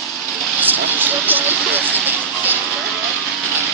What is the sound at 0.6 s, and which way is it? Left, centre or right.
Vehicle, centre.